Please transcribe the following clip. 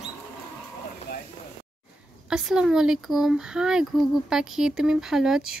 আসসালামু আলাইকুম। হাই ঘুঘু পাখি, তুমি ভালো আছো?